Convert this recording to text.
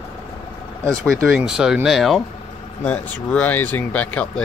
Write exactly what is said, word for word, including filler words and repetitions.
As we're doing so now, that's rising back up there.